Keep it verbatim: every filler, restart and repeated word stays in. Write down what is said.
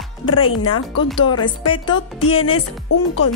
Reina, con todo respeto, tienes un